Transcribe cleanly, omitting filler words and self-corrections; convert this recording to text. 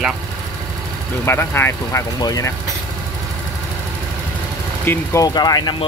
Đường 3 tháng 2, phường 2 quận 10 nha anh em. Kymco K2 50.